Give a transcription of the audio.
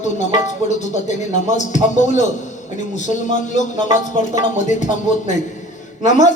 तो नमाज पढत होता, त्याने नमाज थांबवलं आणि मुसलमान लोक नमाज पडताना मध्ये थांबवत नाहीत. नमाज.